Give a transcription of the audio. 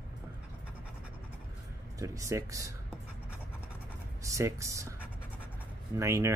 36, 6, 9er.